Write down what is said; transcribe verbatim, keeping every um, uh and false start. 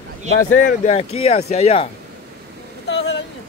Va a ser de aquí hacia allá.